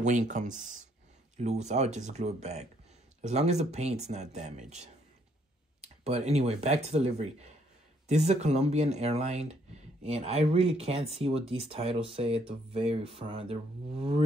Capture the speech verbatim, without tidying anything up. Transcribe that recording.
Wing comes loose, I'll just glue it back, as long as the paint's not damaged. But anyway, back to the livery. This is a Colombian airline, and I really can't see what these titles say at the very front. They're really